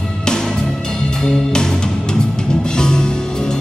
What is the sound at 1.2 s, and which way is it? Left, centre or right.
Music, centre.